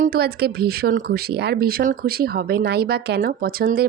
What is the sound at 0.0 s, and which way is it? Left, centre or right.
Speech, right.